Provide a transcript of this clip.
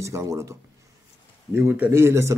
Sika wo le to. Niŋ i wulita, niŋ i ye i la.